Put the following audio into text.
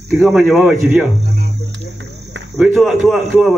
Tinkamanya baaba bakiri aha. Beitu twaba.